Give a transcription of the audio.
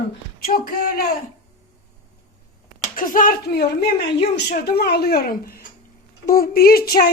Çok öyle kızartmıyorum. Hemen yumuşadı mı alıyorum. Bu bir çay.